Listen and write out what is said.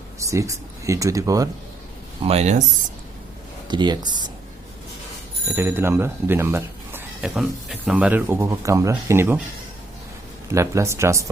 Six e to the power minus three x। এটাকে দিলাম আমরা দুই নাম্বার। এখন এক নম্বরের উভয়পক্ষে আমরা কি নিব? Laplace transform.